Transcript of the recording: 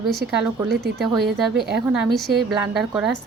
বেশি কালো করলে তিতে হয়ে যাবে। এখন আমি সেই ব্লান্ডার করা